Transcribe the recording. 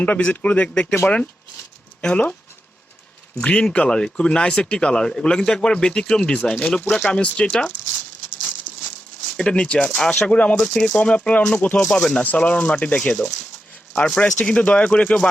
Visit করে দেখতে পারেন। এ হলো গ্রিন কালারে, খুবই নাইস একটি কালার। এগুলো কিন্তু একবারে ব্যতিক্রম ডিজাইন। এগুলো পুরো কামিজটা এটা নিচে। আর আশা করি আমাদের থেকে কমে আপনারা অন্য কোথাও পাবেন না। সালোয়ার ওড়নাটি দেখিয়ে দাও। আর প্রাইসটি কিন্তু দয়া করে কেউ।